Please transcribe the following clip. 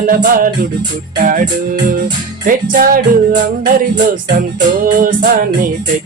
బాలుడు పుట్టాడు, తెచ్చాడు అందరిలో సంతోషాన్ని.